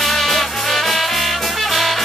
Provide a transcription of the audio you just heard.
(no speech)